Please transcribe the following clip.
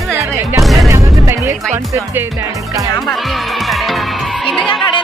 ഞങ്ങൾക്ക് തനിയെ സ്പോൺസർ ചെയ്യുന്നതാണ്. ഞാൻ പറഞ്ഞു ഇത് കടയാണ്. ഇത് ഞാൻ കടയിൽ.